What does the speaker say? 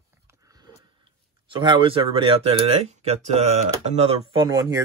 So how is everybody out there today? Got another fun one here.